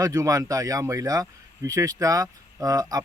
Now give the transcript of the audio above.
जुमानता या महिला विशेषतः.